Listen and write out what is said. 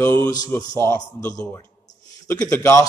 Those who are far from the Lord. Look at the Gospel.